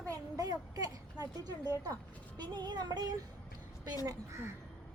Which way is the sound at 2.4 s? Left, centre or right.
Right.